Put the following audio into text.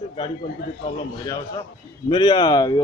गाडीको अलिकति प्रब्लम भइरहेको छ। मेरो यहाँ यो।